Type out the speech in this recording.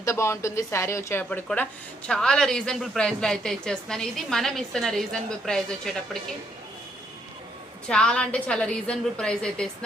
ఎంత బాగుంటుంది శారీ వచ్చేటప్పటికి కూడా చాలా రీజనబుల్ ప్రైస్లో అయితే ఇచ్చేస్తున్నాను. ఇది మనం ఇస్తున్న రీజనబుల్ ప్రైస్ వచ్చేటప్పటికి చాలా అంటే చాలా రీజనబుల్ ప్రైస్ అయితే ఇస్తున్నాను.